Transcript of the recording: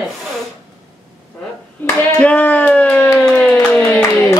Yay!